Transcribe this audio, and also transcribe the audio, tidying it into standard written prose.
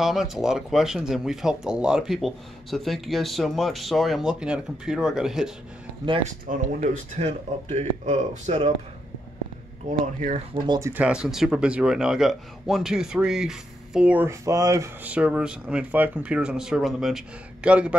Comments, a lot of questions, and we've helped a lot of people. So thank you guys so much. Sorry, I'm looking at a computer. I got to hit next on a Windows 10 update setup going on here. We're multitasking, super busy right now. I got 1, 2, 3, 4, 5 servers. I mean, 5 computers and a server on the bench. Got to get back.